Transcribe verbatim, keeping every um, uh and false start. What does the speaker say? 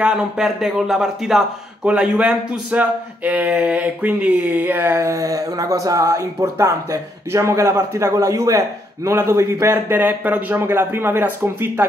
Non perde con la partita con la Juventus e, e quindi è una cosa importante. Diciamo che la partita con la Juve non la dovevi perdere, però diciamo che la prima vera sconfitta.